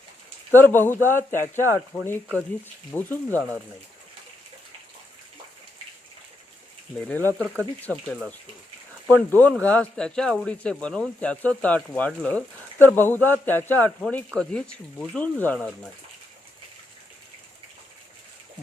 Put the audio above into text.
तर बहुधा त्याच्या आठवणी कधीच बुजून जाणार नाही. मेलेला तर कधीच संपलेला असतो, पण दोन घास त्याच्या आवडीचे बनवून त्याचं ताट वाढलं तर बहुधा त्याच्या आठवणी कधीच बुजून जाणार नाही.